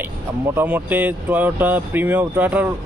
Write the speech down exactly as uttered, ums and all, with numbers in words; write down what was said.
মোটামুটি Toyota premium, টয়োটার।